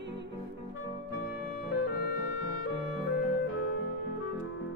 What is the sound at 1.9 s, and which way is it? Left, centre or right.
Music, left.